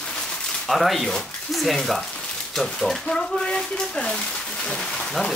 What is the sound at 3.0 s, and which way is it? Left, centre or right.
Speech, centre.